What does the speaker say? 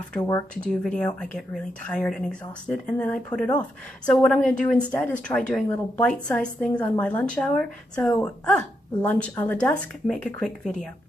After work to do video, I get really tired and exhausted, and then I put it off. So what I'm going to do instead is try doing little bite-sized things on my lunch hour. So, lunch a la desk, make a quick video.